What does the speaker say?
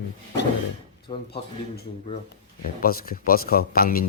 채널에. 전 박민준이고요. 네, 버스커 박민.